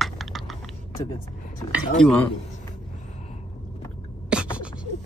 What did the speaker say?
Took it to the toes. You won't.